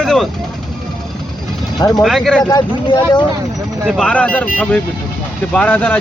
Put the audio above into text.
मग? अरे काय करायचं? काय भीम मिळाले हो? ते 12,000, थांब एक मिनिट. ते 12,000.